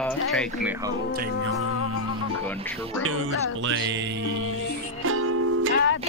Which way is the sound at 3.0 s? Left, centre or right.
Right.